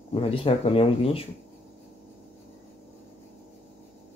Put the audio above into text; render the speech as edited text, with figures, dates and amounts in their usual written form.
Como eu já disse, né, o caminhão guincho.